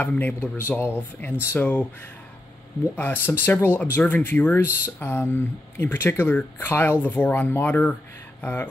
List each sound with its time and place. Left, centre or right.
0.0 s speech: left
3.0 s speech: left